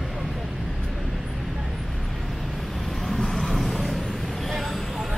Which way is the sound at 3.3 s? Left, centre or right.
Centre.